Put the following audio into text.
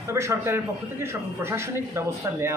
তবে সরকারের পক্ষ থেকে সকল প্রশাসনিক ব্যবস্থা নেওয়া।